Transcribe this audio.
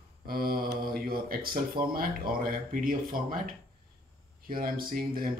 your Excel format or a PDF format. Here I'm seeing the